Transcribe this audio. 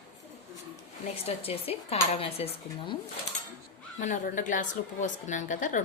Next వచ్చేసి కారం వేసేసుకుందాము. మనం 2 గ్లాసులు ఉప్పు పోసుకున్నాం కదా, 2.